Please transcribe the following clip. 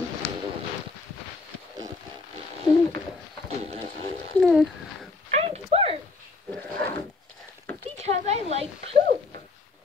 And March. Because I like poop.